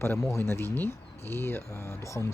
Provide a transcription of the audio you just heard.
Перемогою на війні і духовним.